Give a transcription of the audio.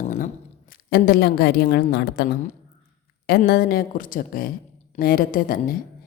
എന്തെല്ലാം കാര്യങ്ങൾ നടത്തണം എന്നതിനെക്കുറിച്ചൊക്കെ നേരത്തെ തന്നെ.